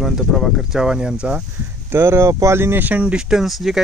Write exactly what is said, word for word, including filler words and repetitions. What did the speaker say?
प्रभाकर चव्हाण यांचा. तर pollination distance जे काही.